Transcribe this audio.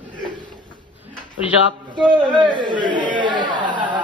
こんにちは。